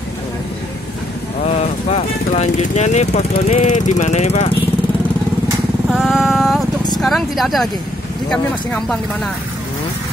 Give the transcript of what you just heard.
Pak, selanjutnya nih posko ini di mana nih, Pak? Untuk sekarang tidak ada lagi. Jadi kami masih ngambang di mana.